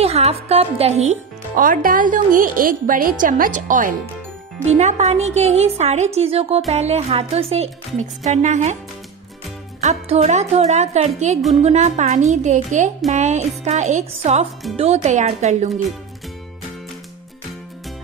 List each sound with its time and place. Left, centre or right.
0.0 s a woman's voice: right
9.8 s a woman's voice: right